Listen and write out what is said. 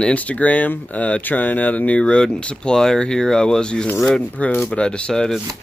Instagram, trying out a new rodent supplier here. I was using RodentPro, but I decided